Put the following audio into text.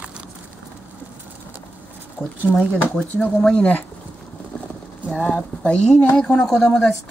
こっちもいいけど、こっちの子もいいね。やっぱいいね、この子供たち。